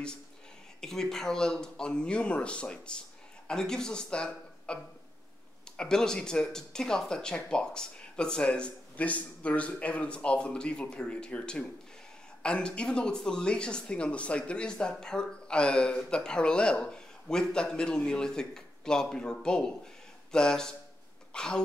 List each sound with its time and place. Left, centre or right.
0.7 s speech: centre
5.8 s speech: centre